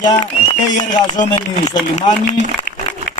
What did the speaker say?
Και οι εργαζόμενοι στο λιμάνι.